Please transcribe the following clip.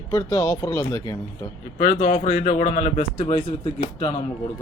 ഇപ്പോഴത്തെ ഓഫറുകൾ എന്തൊക്കെയാണ് കേട്ടോ? ഇപ്പോഴത്തെ ഓഫർ ഇതിന്റെ കൂടെ നല്ല best price with gift ആണ് നമ്മൾ കൊടുക്കുന്നത്.